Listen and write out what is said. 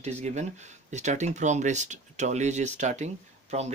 It is given starting from rest, trolley is starting from.